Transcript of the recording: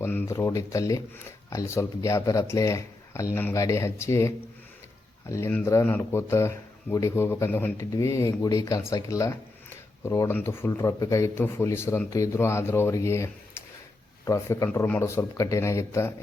ಒಂದು ರೋಡ್ ಇತ್ತಲ್ಲಿ, ಅಲ್ಲಿ ಸ್ವಲ್ಪ ಗ್ಯಾಪ್ ಇರತ್ಲೆ ಅಲ್ಲಿ ನಮ್ಮ ಗಾಡಿ ಹಚ್ಚಿ ಅಲ್ಲಿಂದ ನಡ್ಕೋತ ಗುಡಿಗೆ ಹೋಗ್ಬೇಕಂತ ಹೊಂಟಿದ್ವಿ. ಗುಡಿ ಕಾಣ್ಸಾಕಿಲ್ಲ. ರೋಡ್ ಅಂತೂ ಫುಲ್ ಟ್ರಾಫಿಕ್ ಆಗಿತ್ತು. ಪೊಲೀಸರಂತೂ ಇದ್ದರು, ಆದರೂ ಅವರಿಗೆ ಟ್ರಾಫಿಕ್ ಕಂಟ್ರೋಲ್ ಮಾಡೋದು ಸ್ವಲ್ಪ ಕಠಿಣ ಆಗಿತ್ತು.